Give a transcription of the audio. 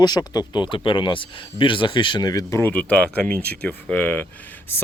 Тобто тепер у нас більш захищений від бруду та камінчиків.